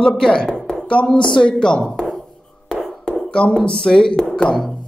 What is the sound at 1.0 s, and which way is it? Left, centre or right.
Speech, centre.